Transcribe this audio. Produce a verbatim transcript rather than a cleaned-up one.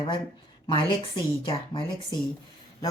ไว้หมายเลขสี่จ้ะหมายเลขสี่